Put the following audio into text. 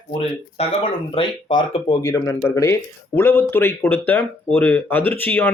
ஒரு தகவல் ஒன்றை பார்க்க போகிறோம் நண்பர்களே. உளவுத்துறை கொடுத்த ஒரு அதிர்ச்சியான